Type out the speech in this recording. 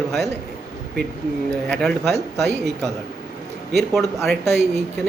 ভায়াল, adult ভায়াল, তাই এই colour. এরপর আরেকটা এইখানে।